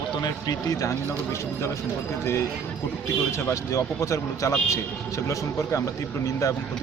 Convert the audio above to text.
প্রীতি জাহাঙ্গীরনগর বিশ্ববিদ্যালয় সম্পর্কে যে কটূক্তি করেছে বা যে অপপ্রচারগুলো চালাচ্ছে সেগুলো সম্পর্কে আমরা তীব্র নিন্দা এবং